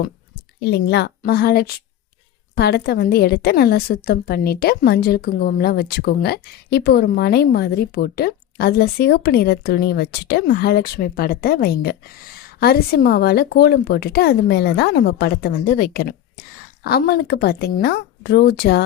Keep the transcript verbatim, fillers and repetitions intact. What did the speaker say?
இல்லைங்களா? மகாலட்சுமி படத்தை வந்து எடுத்து நல்லா சுத்தம் பண்ணிவிட்டு மஞ்சள் குங்குமம்லாம் வச்சுக்கோங்க. இப்போ ஒரு மனை மாதிரி போட்டு அதில் சிவப்பு நிற துணி வச்சுட்டு மகாலட்சுமி படத்தை வைங்க. அரிசி மாவால் கோலம் போட்டுட்டு அது மேலே தான் நம்ம படத்தை வந்து வைக்கணும். அம்மனுக்கு பார்த்திங்கன்னா ரோஜா.